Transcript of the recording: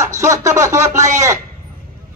स्वस्थ बसवत नाहीये.